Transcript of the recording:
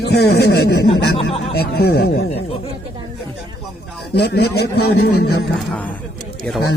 โคให้หน่อยดังแอคโค ลดเอ็กโคนิดนึงครับ เดี๋ยวเรา